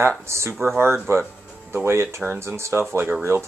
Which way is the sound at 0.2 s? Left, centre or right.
Right.